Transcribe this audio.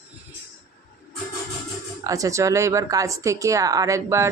আচ্ছা চলো এবার কাছ থেকে আরেকবার।